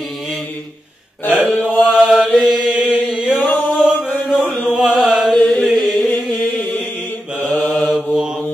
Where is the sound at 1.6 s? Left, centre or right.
Left.